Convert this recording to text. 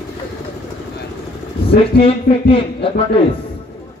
16-15 advantage.